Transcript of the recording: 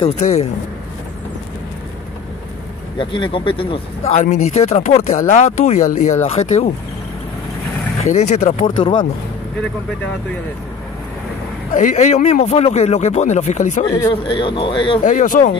Usted. ¿Y a quién le compete entonces? Al Ministerio de Transporte, a la ATU y a la GTU. Gerencia de Transporte Urbano. ¿Qué le compete a ATU y a la GTU? Ellos mismos fue lo que ponen los fiscalizadores. Ellos no, ellos son.